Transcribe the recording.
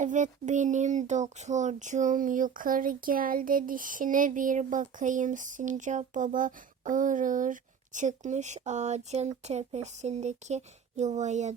Evet benim doktorcuğum, yukarı gel de dişine bir bakayım. Sincap baba ağır ağır çıkmış ağacın tepesindeki yuvaya.